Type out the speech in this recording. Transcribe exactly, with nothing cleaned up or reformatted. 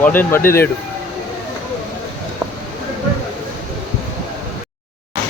క్వాలిటీని బట్టి రేటు.